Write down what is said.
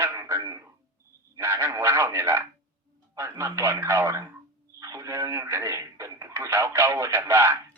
เป็นหน้าทั้งหัวเฮานี่ล่ะ มาป้อนข้าวนั่นผู้หนึ่งก็นี่เป็นผู้สาวเก่าว่าซั่นว่า